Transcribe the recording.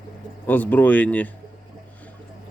Озброєні.